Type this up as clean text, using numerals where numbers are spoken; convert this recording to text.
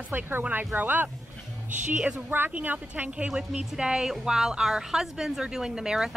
Like her when I grow up. She is rocking out the 10K with me today while our husbands are doing the marathon.